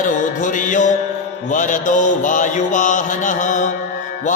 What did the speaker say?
धुर्यो वरदो वायुवाहनः।